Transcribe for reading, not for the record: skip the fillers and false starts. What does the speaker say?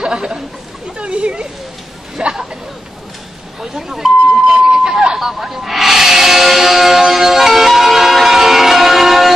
원샷하고.